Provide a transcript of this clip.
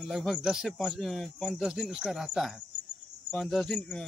लगभग 10 से 5-10 दिन उसका रहता है, 5-10 दिन।